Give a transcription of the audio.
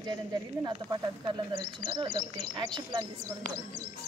చేయడం జరిగింది. నాతో పాటు అధికారులందరూ వచ్చినారు. అదొకటి యాక్షన్ ప్లాన్ తీసుకోవడం జరిగింది.